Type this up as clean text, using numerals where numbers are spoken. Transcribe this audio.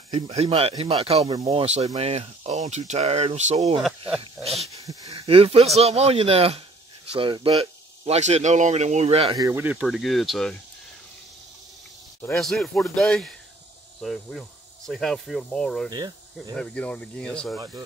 He might call me tomorrow and say, man, oh, I'm too tired, I'm sore. He'll put something on you now. So, but like I said, no longer than we were out here. We did pretty good. So that's it for today. So we'll see how I feel tomorrow. Yeah. Maybe get on it again. Yeah, so. Might do it.